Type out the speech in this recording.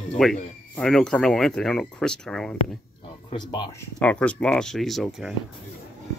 Wait, I know Carmelo Anthony. I don't know Chris Carmelo Anthony. Oh, Chris Bosh. Oh, Chris Bosh, he's okay.